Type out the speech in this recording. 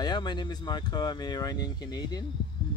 Yeah, my name is Marco. I'm an Iranian Canadian.